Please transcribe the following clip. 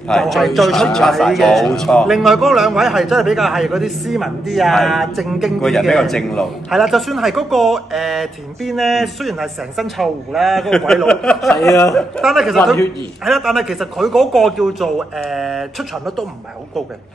就係最出位嘅。冇錯。另外嗰兩位係真係比較係嗰啲斯文啲啊，正經啲個人比較嘅。正路。係啦，就算係嗰個田邊咧，雖然係成身臭狐啦，嗰個鬼佬，但係其實佢混血兒。係啦，但係其實佢嗰個叫做出場率都唔係好高嘅。